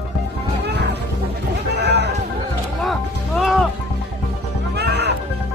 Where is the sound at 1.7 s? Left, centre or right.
Right.